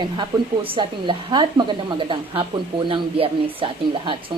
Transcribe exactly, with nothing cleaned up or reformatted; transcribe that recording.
Hapon po sa ating lahat. Magandang magandang hapon po ng Biyernes sa ating lahat. So,